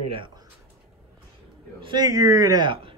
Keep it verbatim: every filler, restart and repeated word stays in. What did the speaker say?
It out. Figure it out.